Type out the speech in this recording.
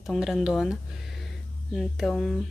Tão grandona. Então,